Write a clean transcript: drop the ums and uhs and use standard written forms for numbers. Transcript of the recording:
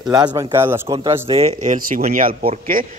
Las bancadas, las contras del cigüeñal. ¿Por qué?